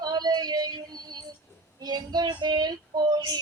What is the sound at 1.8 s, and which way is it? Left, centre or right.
Child singing, right.